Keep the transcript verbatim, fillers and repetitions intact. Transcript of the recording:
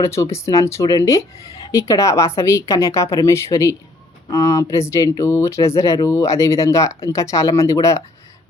కూడా చూపిస్తున్నాను చూడండి. ఇక్కడ వాసవి కన్యకా పరమేశ్వరి ప్రెసిడెంటు, ట్రెజరరు, అదేవిధంగా ఇంకా చాలామంది కూడా.